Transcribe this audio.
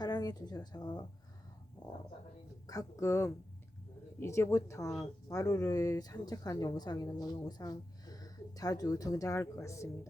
사랑해 주셔서 가끔 이제부터 마루를 산책한 영상이나 뭐 영상 자주 등장할 것 같습니다.